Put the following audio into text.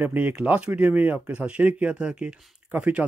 अपनी एक last video में आपके साथ शेयर किया था कि काफ़ी।